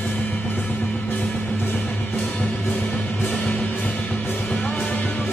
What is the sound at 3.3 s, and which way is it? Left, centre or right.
Music, left.